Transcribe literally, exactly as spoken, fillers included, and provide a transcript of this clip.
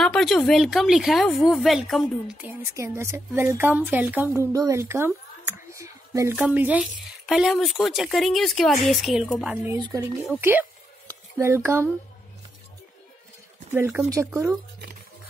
यहाँ पर जो welcome लिखा है वो welcome ढूंढते हैं इसके अंदर से। Welcome welcome ढूंढो, welcome welcome मिल जाए। पहले हम उसको चेक करेंगे, उसके बाद ये स्केल को बाद में यूज करेंगे। Okay, welcome welcome check करो।